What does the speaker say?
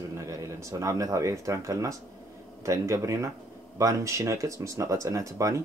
ዝብል ነገር የለን። So ንኣብነት ኣብ ኤርትራ እንከለናስ እንታይ ንገብር ኢና? ባኒ ምስ ይነቅፅ፣ ምስ ነቐፀ ነቲ ባኒ።